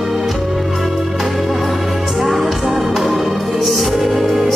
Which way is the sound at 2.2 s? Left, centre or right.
Centre.